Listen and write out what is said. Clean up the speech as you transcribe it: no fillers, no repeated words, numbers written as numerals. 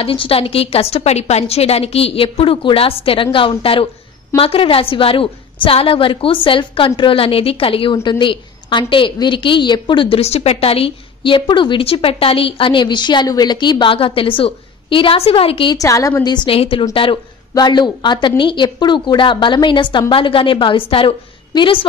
సాధించడానికి కష్టపడి పనిచేయడానికి ఎప్పుడూ కూడా స్థిరంగా ఉంటారు. మకర రాశి వారు చాలా వరకు సెల్ఫ్ కంట్రోల్ అనేది కలిగి ఉంటుంది. అంటే వీరికి ఎప్పుడు దృష్టి పెట్టాలి, ఎప్పుడు విడిచిపెట్టాలి అనే విషయాలు వీళ్ళకి బాగా తెలుసు. ఈ రాశి వారికి చాలా మంది స్నేహితులుంటారు. వాళ్ళు అతన్ని ఎప్పుడూ కూడా బలమైన స్తంభాలుగానే భావిస్తారు. వీరు.